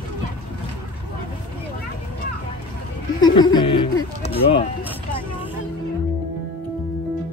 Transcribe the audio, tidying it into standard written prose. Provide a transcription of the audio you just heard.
Bra.